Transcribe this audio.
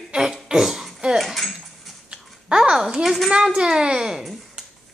Oh, here's the mountain.